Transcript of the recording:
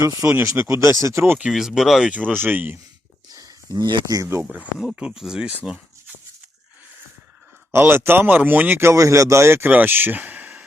Соняшнику 10 років і збирають врожаї. Ніяких добрив. Ну тут, звісно. Але там армоніка виглядає краще.